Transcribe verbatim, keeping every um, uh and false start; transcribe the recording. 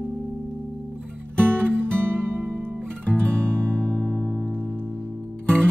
(no speech)